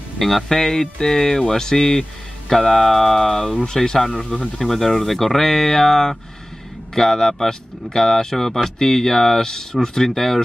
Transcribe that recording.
En aceite ou así, cada uns 6 anos 250 euros de correa, cada xogo de pastillas uns 30 euros.